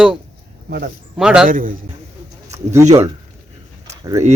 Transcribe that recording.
Murder. দুজন।